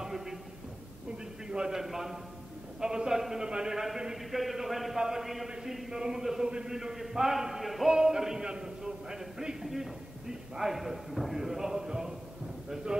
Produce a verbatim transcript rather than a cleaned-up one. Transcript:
Für mich. Und ich bin heute ein Mann. Aber sagt mir nur, meine Herren, wenn mir die Götter doch eine Papagena beschimpfen, warum unter so viel Mühe und Gefahren wir Oh. erringen und so. Meine Pflicht ist, dich weiterzuführen. Ja, ja. Also,